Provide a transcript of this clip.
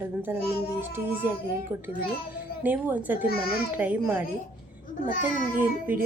ಅಂತ ನಾನು ನಿಮಗೆ ಇಷ್ಟು ಈಸಿಯಾಗಿ ಹೇಳ್ಕೊಟ್ಟಿದ್ದೀನಿ. ನೀವು ಒಂದು ಸತಿ ಮನೇಲಿ ಟ್ರೈ ಮಾಡಿ. ಮತ್ತು ನಿಮಗೆ ವಿಡಿಯೋ.